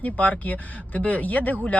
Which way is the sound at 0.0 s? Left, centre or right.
Left.